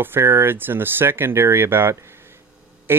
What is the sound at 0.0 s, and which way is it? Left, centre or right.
Speech, right.